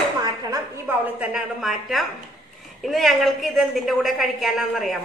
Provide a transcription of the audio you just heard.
മാറ്റണം. ഈ ബൗളിൽ തന്നെ അങ്ങോട്ട് മാറ്റാം. ഇന്ന് ഞങ്ങൾക്ക് ഇത് എന്തിന്റെ കൂടെ കഴിക്കാനാണെന്നറിയാമോ?